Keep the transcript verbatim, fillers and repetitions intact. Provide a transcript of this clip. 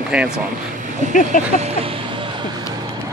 Pants on.